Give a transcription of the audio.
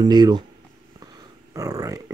Needle. All right.